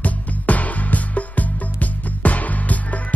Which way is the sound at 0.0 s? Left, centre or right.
Left.